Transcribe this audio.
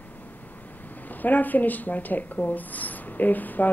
When I finished my tech course, if I